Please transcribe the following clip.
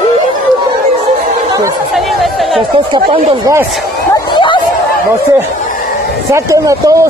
Se está escapando el gas. No sé. Saquen a todos.